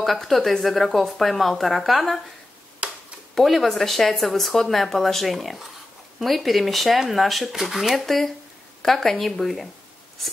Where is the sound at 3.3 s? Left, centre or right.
Centre.